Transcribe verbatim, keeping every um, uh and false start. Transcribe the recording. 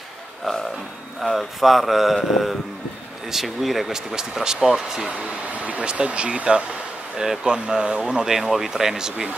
A, a far eh, eseguire questi, questi trasporti di questa gita eh, con uno dei nuovi treni Swing.